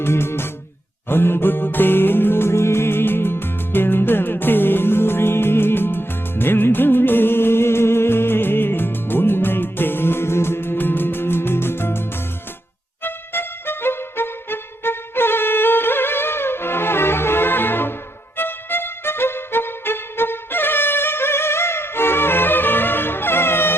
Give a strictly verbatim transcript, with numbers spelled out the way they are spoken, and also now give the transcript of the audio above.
அன்பு தேன்மொழி, எந்த தேன்மொழி, நெஞ்சம் ஏன் உன்னை தேடுது?